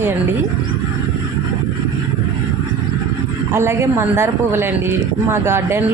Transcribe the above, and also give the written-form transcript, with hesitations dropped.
అండి. అలాగే మందార పువ్వులండి మా గార్డెన్లో.